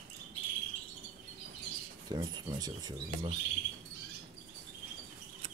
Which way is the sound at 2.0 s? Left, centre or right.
Centre.